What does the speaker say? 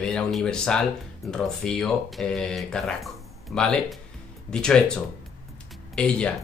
Universal Rocío Carrasco, ¿vale? Dicho esto, ella